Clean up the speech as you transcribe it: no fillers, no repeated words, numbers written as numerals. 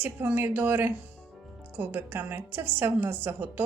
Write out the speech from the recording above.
Ці помідори кубиками. Це все у нас заготовлено.